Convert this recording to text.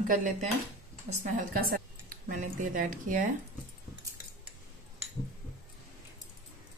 कर लेते हैं। उसमें हल्का सा मैंने तेल ऐड किया है।